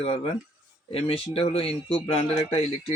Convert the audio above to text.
পারবেন। এই মেশিনটা হলো ইনকো ব্র্যান্ডের একটা ইলেকট্রিক।